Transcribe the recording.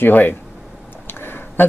聚会。那。